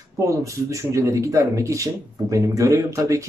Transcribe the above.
Bu olumsuz düşünceleri gidermek için, bu benim görevim tabii ki.